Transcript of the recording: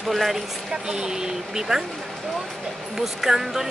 Volaris y Viva, buscando.